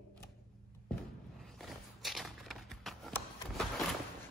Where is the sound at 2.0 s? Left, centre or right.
Centre.